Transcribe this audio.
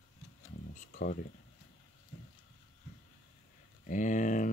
Almost caught it. And